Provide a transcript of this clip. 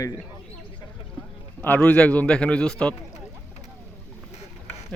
এই যে। আর ওই যে একজন দেখেন, ওই যে উস্তাদ।